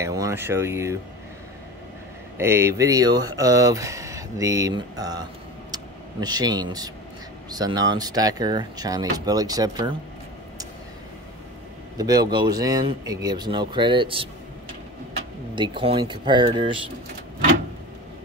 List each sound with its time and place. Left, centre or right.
0.0 s speech: centre
2.3 s speech: centre
6.2 s speech: centre
12.0 s speech: centre
15.5 s speech: centre